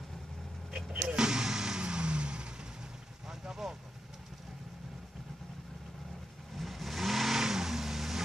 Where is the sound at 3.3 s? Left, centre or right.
Centre.